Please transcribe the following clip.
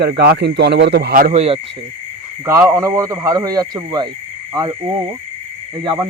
তার গা কিন্তু অনবরত ভার হয়ে যাচ্ছে, গা অনবরত ভার হয়ে যাচ্ছে বুবাই। আর ও এই যে আবার।